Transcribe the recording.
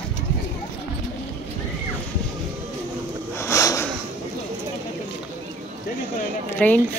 Rain.